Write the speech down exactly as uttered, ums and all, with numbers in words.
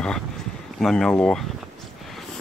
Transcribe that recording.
Намяло.